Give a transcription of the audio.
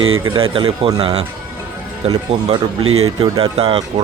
Kedai telefon lah. Telefon baru beli itu data kurang.